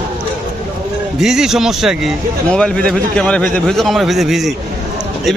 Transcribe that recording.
ভিজি সমস্যা কি? মোবাইল ভিজে ভিজে, ক্যামেরা ভিজে ভিজে, আমরা ভিজে ভিজি।